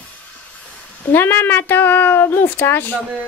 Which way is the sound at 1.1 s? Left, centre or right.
Left.